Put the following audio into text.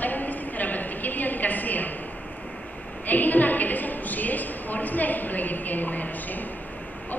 Απέναντι στη θεραπευτική διαδικασία. Έγιναν αρκετές απουσίες χωρίς να έχει προηγηθεί ενημέρωση.